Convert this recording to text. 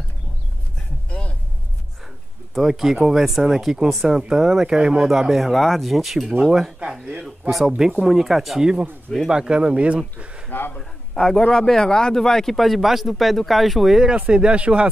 Tô aqui conversando aqui com o Santana, que é o irmão do Aberlardo, gente boa. Pessoal bem comunicativo, bem bacana mesmo. Agora o Aberlardo vai aqui para debaixo do pé do cajueiro acender a churrasqueira.